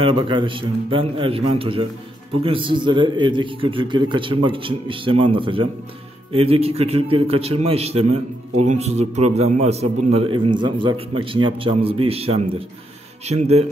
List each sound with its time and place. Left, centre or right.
0.0 s a man's voice: right